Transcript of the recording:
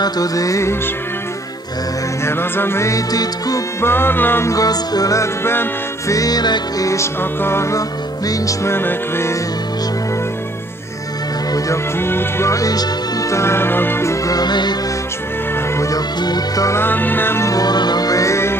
Látod és elnyel az a mély titkú barlang az öletben, félek és akarlak, nincs menekvés. Félek, hogy a kútba is utánad ugranék, s félek, hogy a kút talán nem volna mély.